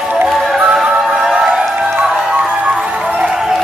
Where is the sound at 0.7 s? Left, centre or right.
Centre.